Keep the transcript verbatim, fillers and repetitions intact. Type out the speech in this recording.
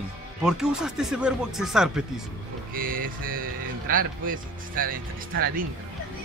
¿Por qué usaste ese verbo accesar, Petizo? Porque es eh, entrar, pues, estar, estar adentro.